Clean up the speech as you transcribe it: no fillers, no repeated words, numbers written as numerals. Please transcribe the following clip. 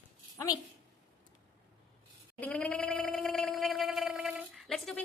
Mummy. లక్ష చూపి.